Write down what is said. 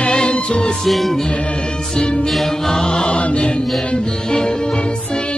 祝新年，新年啊，年年年。岁。